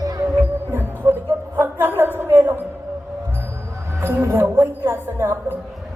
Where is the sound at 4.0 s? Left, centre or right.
Right.